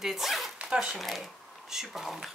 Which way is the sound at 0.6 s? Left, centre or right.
Right.